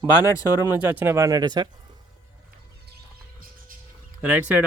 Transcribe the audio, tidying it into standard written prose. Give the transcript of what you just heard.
Bonnet showroom నుంచి వచ్చిన బానెటే sir. Right side.